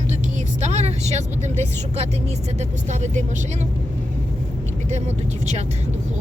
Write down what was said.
До Київстара. Зараз будемо десь шукати місце, де поставити машину. І підемо до дівчат, до хлопців.